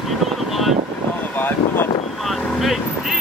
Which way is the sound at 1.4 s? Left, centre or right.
Left.